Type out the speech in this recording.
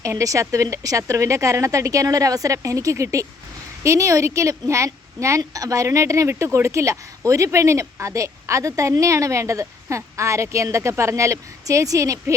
എന്റെ ശത്രുവിന്റെ കരണത്തടിക്കാനുള്ളൊരവസരം എനിക്ക് കിട്ടി. ഇനി ഒരിക്കലും ഞാൻ വരുണേട്ടനെ വിട്ടു കൊടുക്കില്ല ഒരു പെണ്ണിനും. അതെ, അത് തന്നെയാണ് വേണ്ടത്. ആരൊക്കെ എന്തൊക്കെ പറഞ്ഞാലും ചേച്ചി ഇനി.